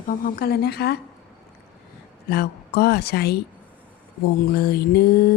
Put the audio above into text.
พร้อมๆกันเลยนะคะ เราก็ใช้ วงเลย